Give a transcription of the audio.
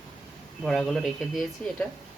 বড়াগুলো রেখে দিয়েছি। এটা।